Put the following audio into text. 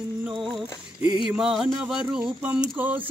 ఈ మానవ రూపం కోసం.